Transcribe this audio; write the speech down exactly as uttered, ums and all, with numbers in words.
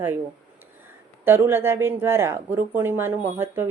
થયું. તરુલતાબેન દ્વારા ગુરુ પૂર્ણિમાનું મહત્વ.